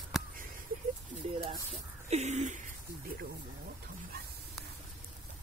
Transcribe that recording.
डेरा डेरो।